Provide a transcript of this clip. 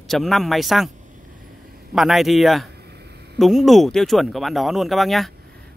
1.5 máy xăng. Bản này thì đúng đủ tiêu chuẩn của bạn đó luôn các bác nhá.